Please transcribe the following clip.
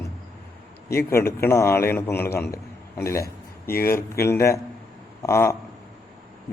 ഈ കെടുക്കണ ആളെയാണ് ഇപ്പം നിങ്ങൾ കണ്ടില്ലേ? ഈ ഈർക്കിലിന്റെ ആ.